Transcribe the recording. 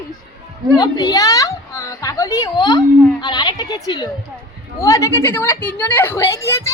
ও প্রিয়া, কাকলি, ও আর আরেকটা কে ছিল, ও দেখেছে যে ওরা তিনজনের হয়ে গিয়েছে।